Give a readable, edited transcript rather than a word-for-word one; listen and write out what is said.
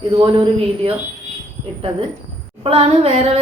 ഇതുപോലൊരു വീഡിയോ ഇട്ടത്. ഇപ്പോഴാണ് വേറെ.